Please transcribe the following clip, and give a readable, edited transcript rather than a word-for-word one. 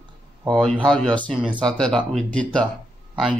or you have your SIM inserted with data and